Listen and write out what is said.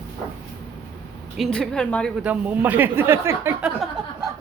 인터뷰할 말이 그다음 뭔 말해야 되나 생각.